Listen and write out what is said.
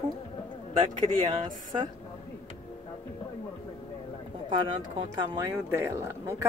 Da criança, comparando com o tamanho dela. Nunca